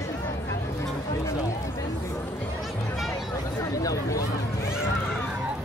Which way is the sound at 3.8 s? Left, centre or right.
Left.